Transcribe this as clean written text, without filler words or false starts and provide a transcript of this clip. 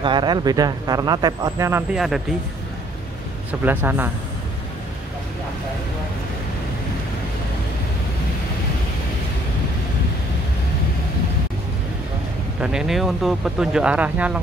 KRL beda karena tap outnya nanti ada di sebelah sana. Dan ini untuk petunjuk arahnya.